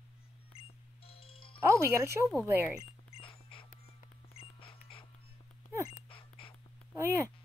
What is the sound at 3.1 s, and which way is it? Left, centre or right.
Music, left.